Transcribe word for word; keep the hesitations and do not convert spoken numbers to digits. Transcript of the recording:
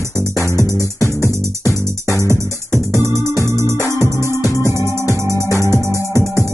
(no speech)